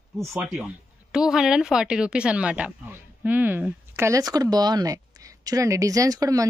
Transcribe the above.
240 only. ₹240 అనమాట. Colours కూడా బాగున్నాయి చూడండి, డిజైన్స్ కూడా.